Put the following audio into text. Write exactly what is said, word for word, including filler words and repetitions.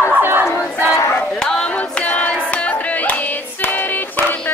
Mulți ani, mulți ani, la mulți ani să trăiți, fericită.